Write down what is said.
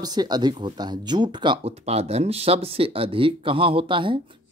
सबसे अधिक होता है। जूट का उत्पादन सबसे अधिक कहाँ होता है?